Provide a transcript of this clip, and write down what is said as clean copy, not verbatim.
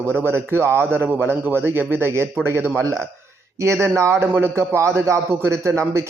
ஒருவருக்கு ஆதரவு வழங்குவது எவ்வித ஏற்புடையதும் அல்ல. இது நாடு முழுக்க பாதுகாப்பு குறித்த நம்பிக்கை.